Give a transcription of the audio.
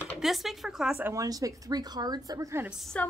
This week for class, I wanted to make three cards that were kind of